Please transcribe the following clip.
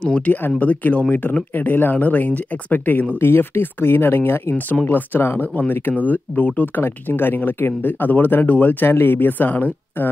150 കിലോമീറ്ററിനും ഇടയിലാണ് range expect ചെയ്യുന്നത്. TFT screen അടങ്ങിയ ഇൻസ്ട്രുമെന്റ് ക്ലസ്റ്റർ ആണ് വന്നിരിക്കുന്നത്. ബ്ലൂടൂത്ത് കണക്ടിവിറ്റിയും കാര്യങ്ങളൊക്കെ ഉണ്ട്. അതുപോലെ തന്നെ dual channel ABS ആണ്.